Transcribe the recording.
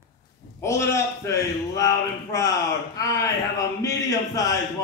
Hold it up, say loud and proud, I have a medium-sized one.